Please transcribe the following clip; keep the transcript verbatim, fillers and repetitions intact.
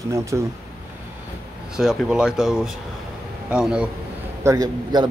Them too. See how people like those. I don't know. Gotta get gotta.